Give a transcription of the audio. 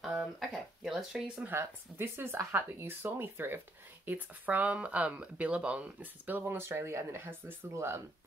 Okay, yeah, let's show you some hats. This is a hat that you saw me thrift. It's from Billabong. This is Billabong Australia, and then it has this little